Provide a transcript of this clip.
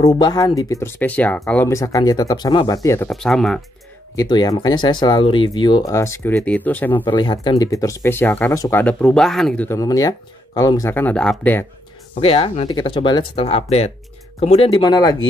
Perubahan di fitur spesial. Kalau misalkan dia tetap sama, berarti ya tetap sama gitu ya. Makanya saya selalu review security itu saya memperlihatkan di fitur spesial karena suka ada perubahan gitu teman-teman ya. Kalau misalkan ada update. Oke ya, nanti kita coba lihat setelah update. Kemudian di mana lagi?